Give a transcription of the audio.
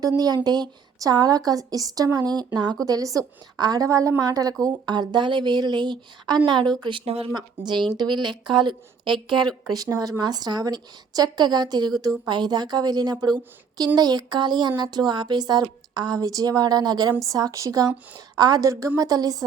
ఉంటుంది అంటే చాలా ఇష్టమని నాకు తెలుసు. ఆడవాళ్ళ మాటలకు అర్థాలే వేరులే అన్నాడు కృష్ణవర్మ. జెయింట్ వీల్ ఎక్కారు కృష్ణవర్మ, శ్రావణి. చక్కగా తిరుగుతూ పైదాకా వెళ్ళినప్పుడు కింద ఎక్కాలి అన్నట్లు ఆపేశారు. ఆ విజయవాడ నగరం సాక్షిగా, ఆ దుర్గమ్మ తల్లి.